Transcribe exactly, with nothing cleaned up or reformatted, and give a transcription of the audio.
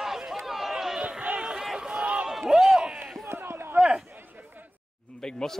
What? There. Big muscle.